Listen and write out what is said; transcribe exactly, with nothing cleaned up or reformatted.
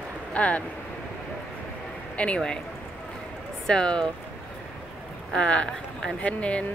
Um, anyway, so uh, I'm heading in.